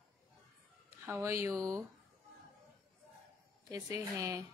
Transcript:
How are you? कैसे हैं?